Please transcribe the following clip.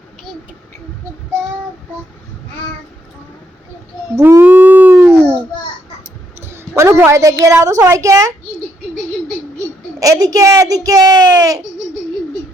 বু। মানে ভয় দেখিয়ে দাও তো সবাইকে। এদিকে এদিকে।